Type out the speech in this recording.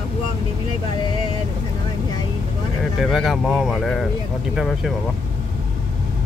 ဟိုအောင်နေမိလိုက်ပါတယ်လို့ဆန္ဒလိုက်အများကြီးမသွားနိုင် ဘယ်ဘက်ကမောင်းမှာလဲ။ဟောဒီဘက်ပဲဖြစ်မှာပါ။